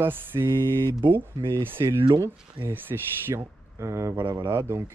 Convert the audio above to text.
Ça c'est beau, mais c'est long et c'est chiant. Voilà. Donc.